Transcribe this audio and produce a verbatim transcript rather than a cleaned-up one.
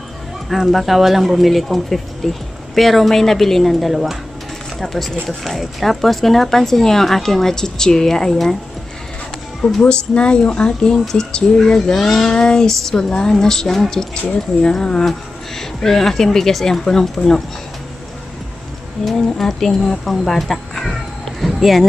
Um, baka walang bumili kung fifty. Pero may nabili ng dalawa. Tapos ito five. Tapos kung napansin niyo yung aking mga chichirya, ayan. Ubus na yung aking chichirya, guys. Wala na siyang chichirya. Pero yung aking bigas, ayan, punong-puno. Ayan yung ating mga pangbata. Ayan.